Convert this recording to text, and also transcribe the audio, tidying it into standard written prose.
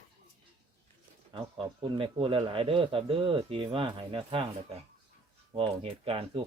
เอาขอบคุณแม่ครู่หลายๆเด้อครับเด้อที่มาให้แนวทางแล้วก็ เว้าเหตุการณ์สู่